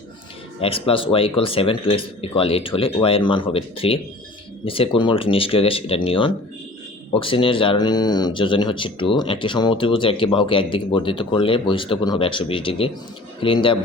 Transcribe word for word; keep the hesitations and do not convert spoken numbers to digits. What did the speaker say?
X plus Y equal seven, two X equal eight হলে Y এর মান হবে থ্রি। নিচে কোন মৌলটি নিষ্ক্রিয় গ্যাস? এটা নিয়ন। অক্সিজেনের জারণ যোজনী হচ্ছে টু। একটি সমবাহু ত্রিভুজের একটি বাহুকে একদিকে বর্ধিত করলে বহিস্থ কোণ হবে একশো বিশ degree. Fill in the.